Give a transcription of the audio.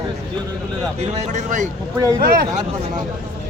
21, 20, 35.